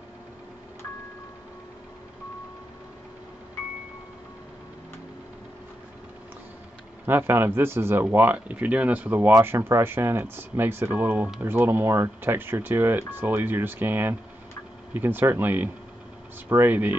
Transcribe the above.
I found if this is a if you're doing this with a wash impression, it makes it a little, there's a little more texture to it. It's a little easier to scan. You can certainly spray